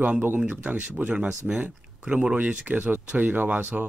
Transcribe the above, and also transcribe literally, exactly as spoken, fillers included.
요한복음 육 장 십오 절 말씀에 그러므로 예수께서 저희가 와서